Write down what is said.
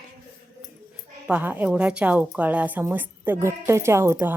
पहा, एवढा चहा उकळला, असा मस्त घट्ट चहा होतो हा.